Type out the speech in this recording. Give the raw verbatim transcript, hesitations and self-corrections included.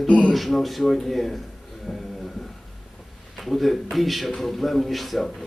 Думаю, що нам сьогодні е, буде більше проблем, ніж ця проблема.